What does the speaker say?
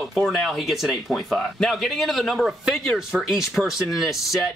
For now, he gets an 8.5. Now, getting into the number of figures for each person in this set,